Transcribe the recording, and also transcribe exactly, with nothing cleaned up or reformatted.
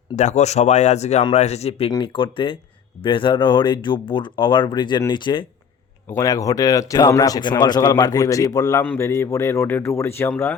দেখো সবাই, আজকে আমরা এসেছি পিকনিক করতে বেথুয়াডহরি জুব্বুর ওভারব্রিজের নিচে। ওখানে এক হোটেল হচ্ছে। আমরা সেখানে সকাল সকাল বাড়ি থেকে বেরিয়ে পড়লাম। বেরিয়ে পড়ে রোডে উঠে পড়েছি আমরা।